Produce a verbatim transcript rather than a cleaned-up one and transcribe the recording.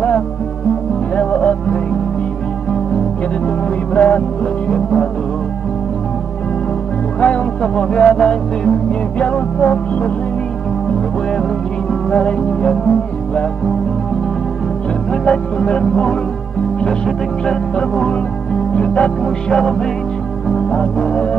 Lat minęło od tej chwili, kiedy tu mój brat w lesie padł. Słuchając opowiadań tych niewielu, co przeżyli, próbuję wrócić, znaleźć jakiś ślad. Czy słychać tu ten ból, przeszytych przez to ból, czy tak musiało być? A nie.